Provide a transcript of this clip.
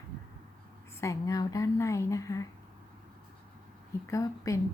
แสงเงาด้านในนะคะ นี่ก็เป็น